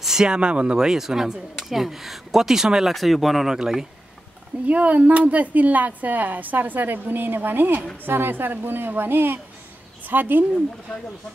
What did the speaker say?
श्यामा भन्नुभयो है यसको नाम। कति समय लाग्छ यो बनाउनको लागि? यो 9-10 दिन लाग्छ। सरसरै बुनिएन भने, सरसर बुन्यो भने 6 दिन।